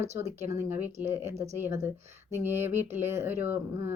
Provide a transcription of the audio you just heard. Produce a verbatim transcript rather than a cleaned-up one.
ചോദിക്കണം, നിങ്ങൾ വീട്ടിൽ എന്താ ചെയ്യണത്, നിങ്ങൾ വീട്ടിൽ ഒരു.